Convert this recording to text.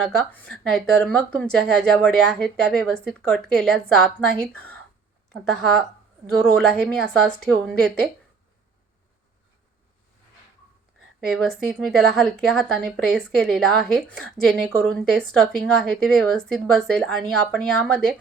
नका, नाहीतर मग तुमच्या ह्या ज्या वड्या आहेत त्या व्यवस्थित कट केल्या जात नाहीत. आता हा जो रोल आहे मी असाच ठेवून देते. व्यवस्थित मी त्याला हलक्या हाताने प्रेस केलेला आहे, जेणेकरून ते स्टफिंग आहे ते व्यवस्थित बसेल आणि आपण यामध्ये.